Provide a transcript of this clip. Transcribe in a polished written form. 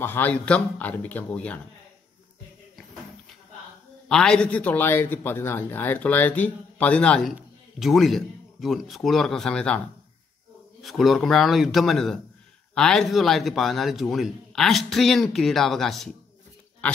മഹായുദ്ധം ആരംഭിക്കാൻ പോവുകയാണ്. 1914 ജൂണിൽ, ജൂൺ സ്കൂൾ തുറക്കുന്ന സമയത്താണ്, സ്കൂൾ തുറക്കുമ്പോഴാണല്ലോ യുദ്ധം വന്നത്. 1914 ജൂണിൽ ആസ്ട്രിയൻ കിരീടാവകാശി.